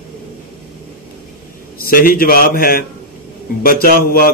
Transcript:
सही जवाब है बचा हुआ।